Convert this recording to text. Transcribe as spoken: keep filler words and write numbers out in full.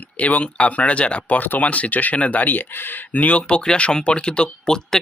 এবং আপনারা যারা বর্তমান সিচুয়েশনে দাঁড়িয়ে নিয়োগ প্রক্রিয়া সম্পর্কিত প্রত্যেক।